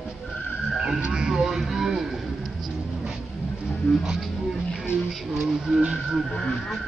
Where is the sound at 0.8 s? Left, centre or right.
Right.